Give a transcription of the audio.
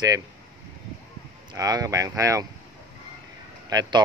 Xem. Đó các bạn thấy không? Đây toàn.